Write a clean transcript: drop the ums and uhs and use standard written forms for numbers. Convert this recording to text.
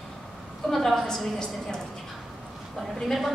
¿Cómo trabaja el Servicio de Asistencia a la Víctima? Bueno, el primer